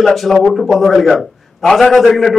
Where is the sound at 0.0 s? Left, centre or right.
Centre.